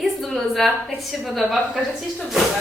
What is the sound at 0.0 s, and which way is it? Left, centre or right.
A woman's voice, centre.